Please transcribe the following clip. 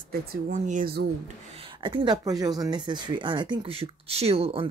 31 years old. I think that pressure was unnecessary, and I think we should chill on.